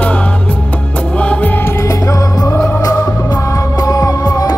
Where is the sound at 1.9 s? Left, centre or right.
Left.